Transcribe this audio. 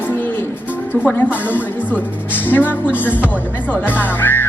ที่ทุกคนให้ความร่วมมือที่สุด ไม่ว่าคุณจะโสดหรือไม่โสดก็ตาม